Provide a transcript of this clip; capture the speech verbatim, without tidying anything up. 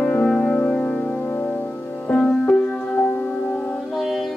(no speech)